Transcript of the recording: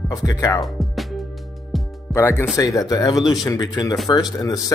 of cacao. But I can say that the evolution between the first and the